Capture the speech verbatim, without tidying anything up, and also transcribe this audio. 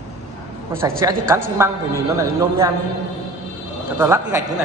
Nó sạch sẽ chứ cán xi măng thì nhìn nó lại nhôm nhan. Thật là lát cái gạch thế này.